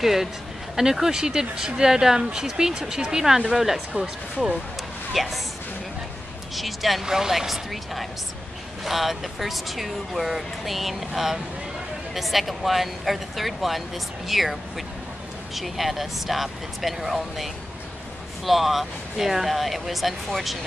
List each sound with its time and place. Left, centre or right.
0.0 s speech: centre
3.9 s speech: right
5.1 s speech: centre
6.5 s speech: centre